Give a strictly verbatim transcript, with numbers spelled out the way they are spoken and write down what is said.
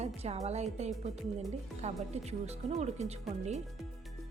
జావలా అయితే అయిపోతుందండి. కాబట్టి చూసుకుని ఉడికించుకోండి.